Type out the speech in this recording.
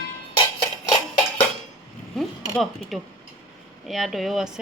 হ'ব এইটো। এয়া দৈও আছে।